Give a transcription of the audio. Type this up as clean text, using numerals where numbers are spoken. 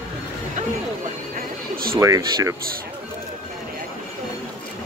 Slave ships.